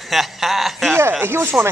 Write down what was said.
He was one of